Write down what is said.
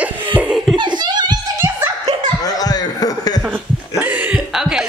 Okay.